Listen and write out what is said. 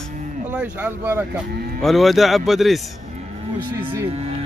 الله يجعل البركة. والوداع أبو إدريس. كلشي زين.